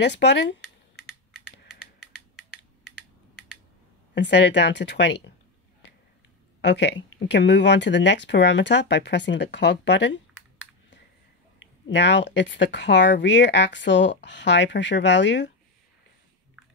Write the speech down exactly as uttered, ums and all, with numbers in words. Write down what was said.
Button and set it down to twenty. Okay, we can move on to the next parameter by pressing the cog button. Now it's the car rear axle high pressure value.